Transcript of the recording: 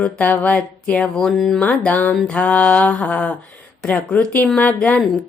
కృతవత్యవున్మదాంధాః ప్రకృతిమగన్.